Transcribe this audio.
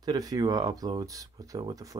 Did a few uploads with the flip.